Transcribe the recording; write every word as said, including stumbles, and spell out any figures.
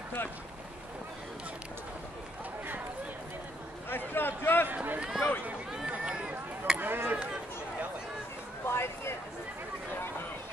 Touch. Nice job, Josh. Biting it and then spitting it out.